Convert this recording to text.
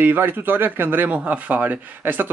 Dei vari tutorial che andremo a fare. È stato